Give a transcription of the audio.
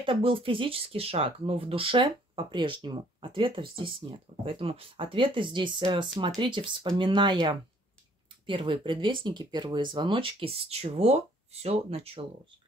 Это был физический шаг, но в душе по-прежнему ответов здесь нет. Поэтому ответы здесь смотрите, вспоминая первые предвестники, первые звоночки, с чего все началось.